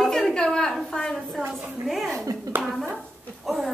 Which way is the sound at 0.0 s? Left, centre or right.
Centre.